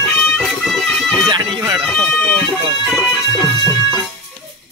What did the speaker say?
ଜାଣିକି ମାଡ଼।